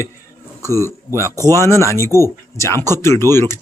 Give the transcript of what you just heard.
그 뭐야 고환은 아니고 이제 암컷들도 이렇게.